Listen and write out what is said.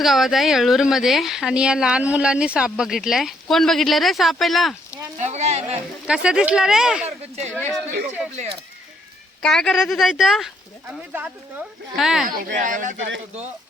गावात आहे येळूरमध्ये आणि या लहान मुलांनी साप बघितलाय. कोण बघितलं रे साप याला? कसं दिसला रे? काय करत होता इथं? हा.